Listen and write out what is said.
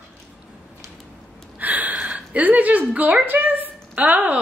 Isn't it just gorgeous? Oh.